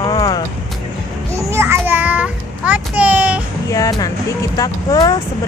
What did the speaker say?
Ini ada hotel. Iya, nanti kita ke seberang.